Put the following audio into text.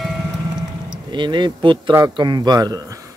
Ini putra kembar.